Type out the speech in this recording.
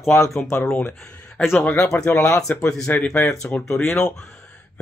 Qualche un parolone. Hai giocato una gran partita con la Lazio e poi ti sei riperso col Torino.